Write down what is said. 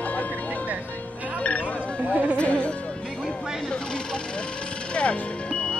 Nigga, we playing until we fucking.